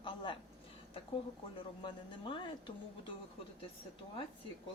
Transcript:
Але такого кольору в мене немає, тому буду виходити з ситуації, коли.